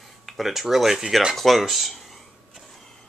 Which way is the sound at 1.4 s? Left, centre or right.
Centre.